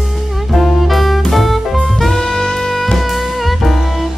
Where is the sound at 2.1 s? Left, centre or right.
Left.